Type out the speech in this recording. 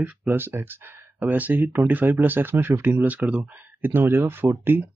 Plus x. अब ऐसे ही 25 plus x में 15 प्लस कर दो, कितना हो जाएगा 40।